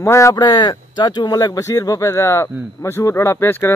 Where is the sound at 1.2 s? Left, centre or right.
Left.